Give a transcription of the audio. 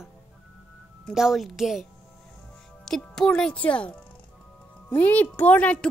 That was gay. Get Fortnite out. We need Fortnite to.